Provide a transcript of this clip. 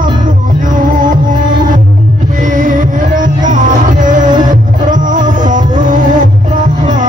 Mirengake rasa.